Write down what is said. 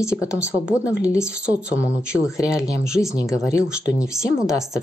Дети потом свободно влились в социум, он учил их реалиям жизни, говорил, что не всем удастся.